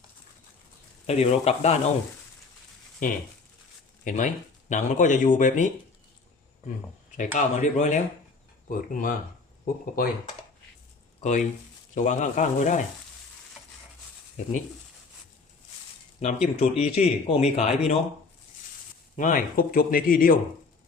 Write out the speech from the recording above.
แล้วเดี๋ยวเรากลับด้านเอา นี่ เห็นไหมหนังมันก็จะอยู่แบบนี้ ใส่ข้าวมาเรียบร้อยแล้ว เปิดขึ้นมาปุ๊บเข้าไป เกยจะวางข้างๆก็ได้ แบบนี้ น้ำจิ้มสูตรอีซี่ก็มีขายพี่น้อง ง่ายครบจบในที่เดียว